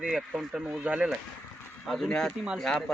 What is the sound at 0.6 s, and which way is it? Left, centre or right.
Speech, centre.